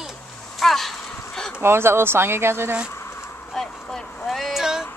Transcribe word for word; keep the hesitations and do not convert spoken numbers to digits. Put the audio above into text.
Ah. What was that little song you guys were doing? Wait, wait, wait.